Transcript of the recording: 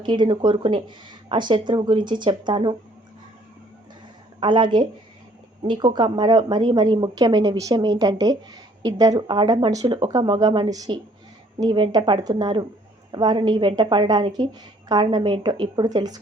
కీడును కోరుకునే ఆ శత్రువు గురించి చెప్తాను. అలాగే నీకొక మరీ మరీ ముఖ్యమైన విషయం ఏంటంటే, ఇద్దరు ఆడ మనుషులు ఒక మగ మనిషి నీ వెంట పడుతున్నారు. వారు నీ వెంట పడడానికి కారణమేంటో ఇప్పుడు తెలుసు.